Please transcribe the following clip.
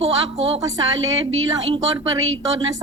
Po ako kasali bilang incorporator na.